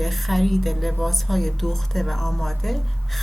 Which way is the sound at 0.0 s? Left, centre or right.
Centre.